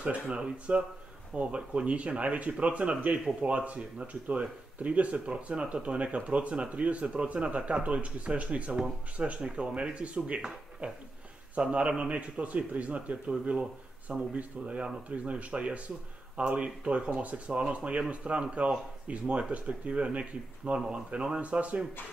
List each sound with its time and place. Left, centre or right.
0.0 s speech: right
21.4 s speech: right